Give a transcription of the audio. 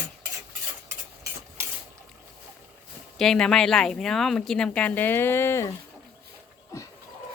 แกงหน่อไม้ไหลพี่น้องมากินนำกันเด้อ